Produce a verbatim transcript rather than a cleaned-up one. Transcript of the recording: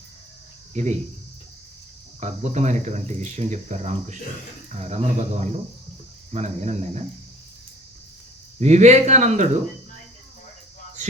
ఇది ఒక అద్భుతమైనటువంటి విషయం చెప్తారు రామకృష్ణుడు, రమణ భగవాన్లు. మనం వినండి ఆయన. వివేకానందుడు.